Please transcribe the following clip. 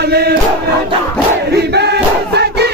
मेरी बहन।